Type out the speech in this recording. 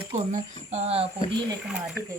ഒന്ന് പൊതിയിലേക്ക് മാറ്റി.